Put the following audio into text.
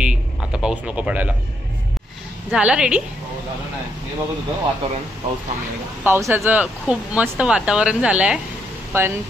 आता पाऊस नको पडायला. झाला रेडी? हो, झालं नाही. मी बघत होतो वातावरण, पाऊस थांबेल का? पावसाचं खूप मस्त वातावरण झालंय, पण.